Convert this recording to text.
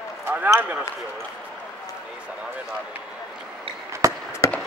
A namjerno si ovo, da. Nisam namjerno, ali.